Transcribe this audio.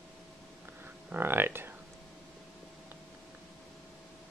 All right.